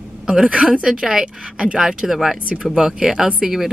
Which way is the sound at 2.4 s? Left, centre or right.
Right.